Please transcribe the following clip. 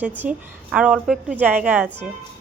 এসেছি, আর অল্প একটু জায়গা আছে।